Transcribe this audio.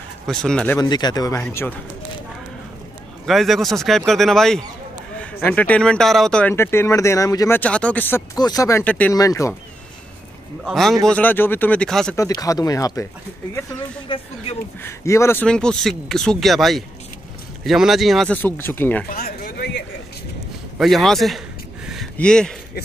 कोई सुन ना ले बंदी कहते हुए मैं चोद। गाइस देखो सब्सक्राइब कर देना भाई, एंटरटेनमेंट आ रहा हो तो एंटरटेनमेंट देना है मुझे। मैं चाहता हूँ कि सबको सब एंटरटेनमेंट हो। भांग भोसड़ा जो भी तुम्हें दिखा सकता हूँ दिखा दूँ मैं यहाँ पे। ये स्विमिंग पूल कैसे सूख गया? ये वाला स्विमिंग पूल सूख गया भाई, यमुना जी यहाँ से सूख चुकी हैं भाई। यहाँ से ये।